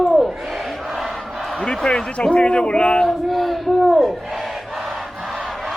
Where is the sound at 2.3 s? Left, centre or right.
Left.